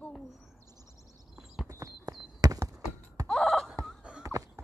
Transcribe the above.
Oh!